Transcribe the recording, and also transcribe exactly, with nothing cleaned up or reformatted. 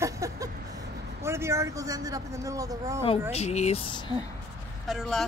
One of the articles ended up in the middle of the road, Oh, right? jeez. At her last.